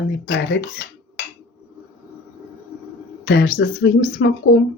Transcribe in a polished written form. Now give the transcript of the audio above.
Перець теж за своїм смаком.